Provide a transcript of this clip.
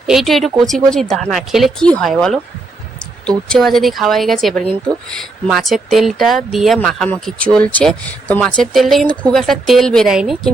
এইটু এইটু কচি কচি দানা খেলে কি হয় বলো? তো উচ্ছে ভাজা দিয়ে খাওয়া হয়ে গেছে। এবার কিন্তু মাছের তেলটা দিয়ে মাখামাখি চলছে। তো মাছের তেলটা কিন্তু খুব একটা তেল বেরায়নি।